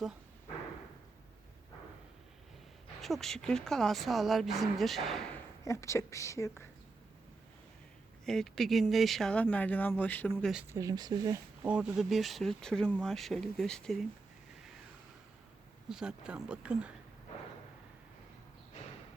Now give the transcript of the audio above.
Çok şükür kalan sahalar bizimdir. Yapacak bir şey yok. Evet, bir günde inşallah merdiven boşluğumu gösteririm size. Orada da bir sürü türüm var. Şöyle göstereyim. Uzaktan bakın.